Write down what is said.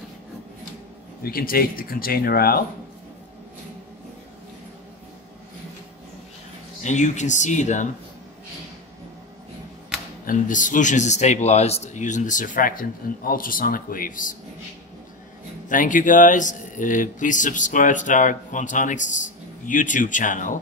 We can take the container out and you can see them, and the solution is stabilized using the surfactant and ultrasonic waves. Thank you guys. Please subscribe to our Quantonix YouTube channel.